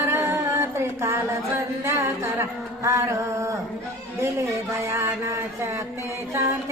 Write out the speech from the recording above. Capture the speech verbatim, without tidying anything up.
त्रिकाल संध्या करा हार दिले दयान शक्ती शांती.